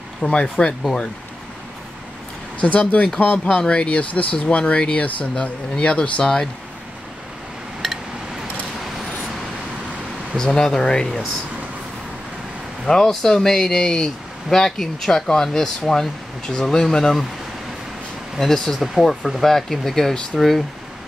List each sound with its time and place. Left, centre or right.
0.2 s speech: centre
2.6 s speech: left
7.8 s a sound: centre
10.3 s speech: centre
12.8 s speech: centre
18.4 s speech: centre